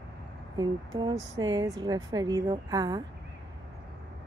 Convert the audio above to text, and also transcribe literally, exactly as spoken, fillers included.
Entonces, referido a.